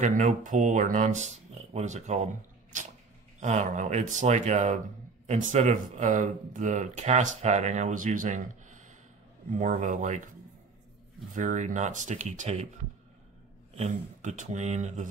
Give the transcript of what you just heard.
A no pull or non, what is it called? I don't know. It's like a, instead of the cast padding, I was using more of a like very not sticky tape in between the